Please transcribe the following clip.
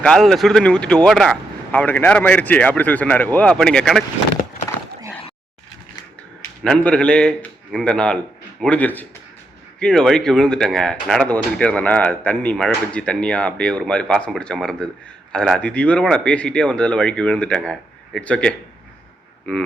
காலில் சுடுதண்ணி ஊற்றிட்டு ஓடுறான், அவனுக்கு நேரம் ஆயிருச்சு அப்படி சொல்லி சொன்னார். ஓ, அப்போ நீங்கள் கணக்கு. நண்பர்களே, இந்த நாள் முடிஞ்சிருச்சு. கீழே வழுக்கி விழுந்துட்டேங்க. நடந்து வந்துக்கிட்டே இருந்தேன்னா அது தண்ணி மழை பெஞ்சு தண்ணியாக அப்படியே ஒரு மாதிரி பாசம் பிடிச்ச மாதிரி இருந்தது. அதில் அதி தீவிரமாக நான் பேசிக்கிட்டே வந்ததில் வழுக்கி விழுந்துட்டேங்க. It's okay.